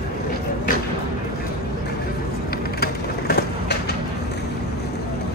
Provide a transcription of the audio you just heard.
(no speech)